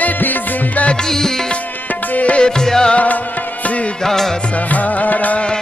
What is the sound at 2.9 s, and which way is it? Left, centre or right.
Music, left.